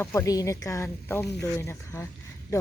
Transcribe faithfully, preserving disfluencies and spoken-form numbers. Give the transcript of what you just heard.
พอดีในการต้มเลยนะคะ